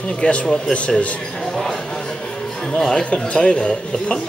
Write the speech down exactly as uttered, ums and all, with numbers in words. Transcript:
Can you guess what this is? No, I couldn't tell you that. The pun.